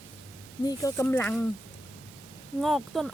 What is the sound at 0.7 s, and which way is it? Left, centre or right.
Speech, centre.